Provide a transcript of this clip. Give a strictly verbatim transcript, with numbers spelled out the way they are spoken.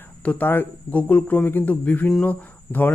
তো তার গুগল ক্রোমে কিন্তু বিভিন্ন ধরনের।